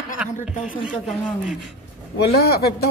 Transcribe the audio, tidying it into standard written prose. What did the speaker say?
100,000 ka tangang. Wala, 5,000.